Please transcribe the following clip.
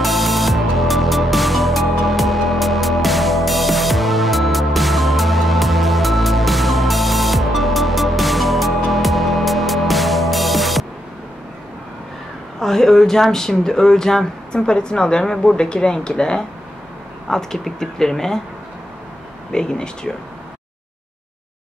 Ay öleceğim şimdi, öleceğim. Sim paletini alıyorum ve buradaki renk ile alt kirpik diplerimi belirginleştiriyorum.